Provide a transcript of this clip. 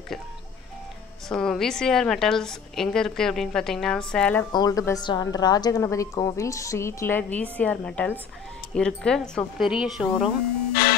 So VCR metals எங்கே இருக்குது அப்படின்னு பார்த்தீங்கன்னா, Salem old bus stand, Rajaganapathi கோவில் ஸ்ட்ரீட்டில் விசிஆர் மெட்டல்ஸ் இருக்குது. ஸோ பெரிய ஷோரூம்.